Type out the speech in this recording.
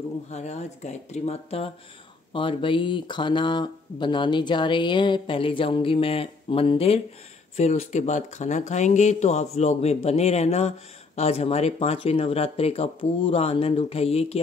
गुरु महाराज, गायत्री माता। और भाई खाना बनाने जा रहे हैं। पहले जाऊंगी मैं मंदिर, फिर उसके बाद खाना खाएंगे। तो आप व्लॉग में बने रहना। आज हमारे पांचवें नवरात्रे का पूरा आनंद उठाइए कि।